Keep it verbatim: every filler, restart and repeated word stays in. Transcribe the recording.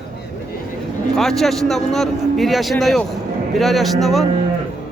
Kaç yaşında bunlar? Bir yaşında yok. Birer yaşında var mı?